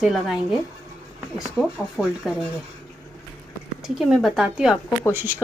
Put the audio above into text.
से लगाएंगे इसको और फोल्ड करेंगे। ठीक है, मैं बताती हूँ आपको, कोशिश।